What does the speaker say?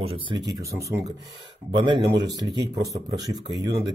Может слететь у Samsung. Банально может слететь просто прошивка. Ее надо